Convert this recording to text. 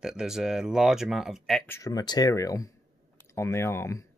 that there's a large amount of extra material on the arm.